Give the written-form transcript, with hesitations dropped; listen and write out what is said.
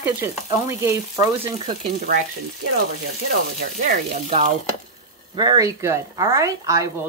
It only gave frozen cooking directions. Get over here, get over here. There you go. Very good. All right, I will